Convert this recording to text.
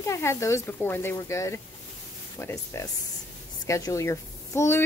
I had those before and they were good. What is this? Schedule your flu